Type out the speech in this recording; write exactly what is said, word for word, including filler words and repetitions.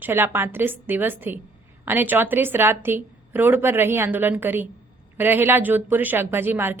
છેલ્લા પાંત્રીસ દિવસથી અને ચોત્રીસ રાતથી રોડ પર રહી આંદોલન કરી રહેલા જોધપુર શાકભાજી માર્કેટ.